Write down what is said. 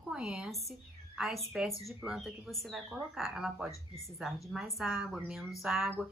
Conhece a espécie de planta que você vai colocar. Ela pode precisar de mais água, menos água.